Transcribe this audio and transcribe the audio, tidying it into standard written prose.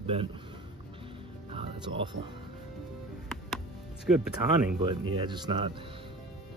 Bent. Oh, that's awful. It's good batoning, but yeah, just not.